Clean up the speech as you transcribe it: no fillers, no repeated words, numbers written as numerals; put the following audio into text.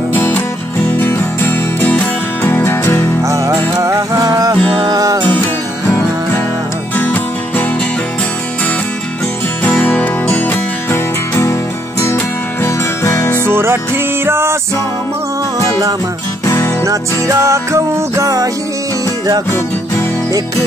सोरठी र समलामा नाचिराखौँ गाइराखौँ एक।